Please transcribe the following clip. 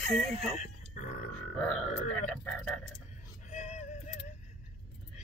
Do you need help?